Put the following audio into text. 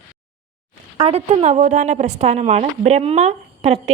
അടുത്ത നവോത്ഥാന പ്രസ്ഥാനമാണ് ബ്രഹ്മ.